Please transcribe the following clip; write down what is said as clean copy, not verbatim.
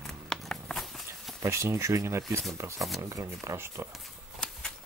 Почти ничего не написано про саму игру, ни про что.